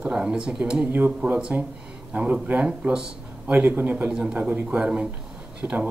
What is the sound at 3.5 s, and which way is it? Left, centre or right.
Speech, right.